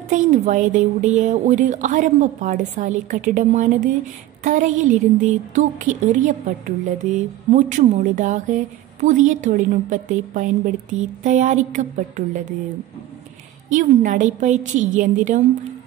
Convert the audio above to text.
5 வயதை உடைய ஒரு ஆரம்ப பாடசாலை கட்டிடமானது தரையில் இருந்து தூக்கி எறியப்பட்டுள்ளது. முற்றுமுழுதாக புதிய தொழில்நுட்பத்தை பயன்படுத்தி தயாரிக்கப்பட்டுள்ளது. இவ் நடைப்பயிற்சி இயந்திரம்.